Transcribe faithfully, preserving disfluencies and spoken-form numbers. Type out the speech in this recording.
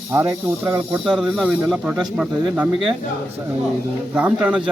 ಆರೈಕೆ ಉತ್ತರಗಳು ಕೊಡ್ತಾ ಇರೋದ್ರಿಂದ ನಾವು ಇಲ್ಲೆಲ್ಲ ಪ್ರೊಟೆಸ್ಟ್ ಮಾಡ್ತಾ ಇದ್ವಿ. ನಮಗೆ ಸ- ಇದು ಗ್ರಾಮ ಠಾಣಾ.